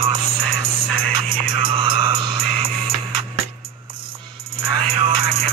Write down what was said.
And say you love me. Now you acting.